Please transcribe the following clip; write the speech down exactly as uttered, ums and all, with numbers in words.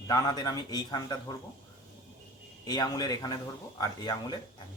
ডান হাতের আমি এইখানটা ধরবো, এই আঙুলের এখানে ধরবো, আর এই আঙুলের।